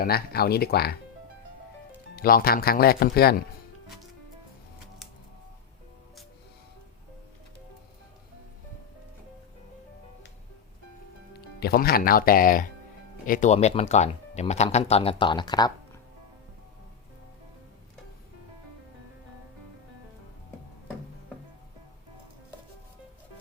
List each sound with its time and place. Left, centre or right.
0.0 s speech: left
2.1 s speech: left
11.3 s speech: left; by 15.7 s centre